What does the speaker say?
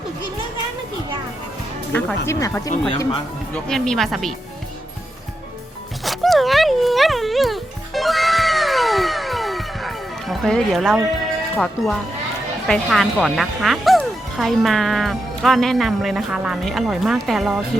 หนูกินได้แค่ไม่กี่อย่างนะคะ อ่ะขอจิ้มหน่อยขอจิ้มขอจิ้ม เนี่ยมีวาซาบิ โอเค เดี๋ยวเราขอตัวไปทานก่อนนะคะ ใครมาก็แนะนำเลยนะคะร้านนี้อร่อยมากแต่รอคิว